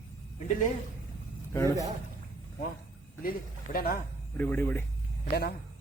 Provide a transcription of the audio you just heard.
ಇಂಡಿಲಿ. ಕಾಣ. ಹ್ಞೂ, ಇಲ್ಲಿ ಹೊಡೆನಾ? ಬಡಿ ಬಡಿ ಬಡಿ. ಹೊಡೆನಾ?